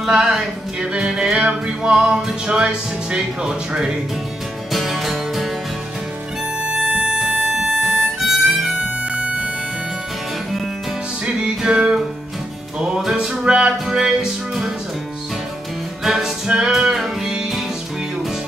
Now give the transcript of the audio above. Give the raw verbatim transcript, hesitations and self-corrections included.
Line, giving everyone the choice to take or trade. City girl, for this rat race ruins us. Let's turn these wheels.